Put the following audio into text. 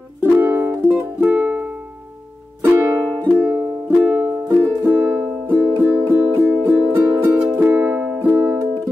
(no speech)